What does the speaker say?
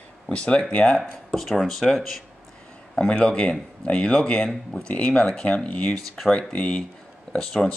We select the app, Store and Search, and we log in. Now you log in with the email account you used to create the Store and